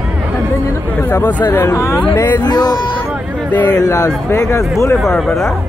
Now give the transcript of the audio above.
Estamos en el medio de Las Vegas Boulevard, ¿verdad?